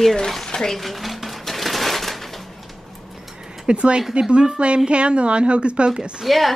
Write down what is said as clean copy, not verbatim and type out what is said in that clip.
Years. Crazy. It's like the blue flame candle on Hocus Pocus. Yeah.